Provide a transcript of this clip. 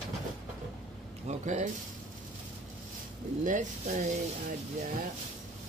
Okay. The next thing I got.